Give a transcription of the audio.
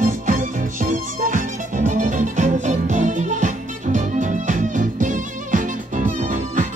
Should stay. All because of one.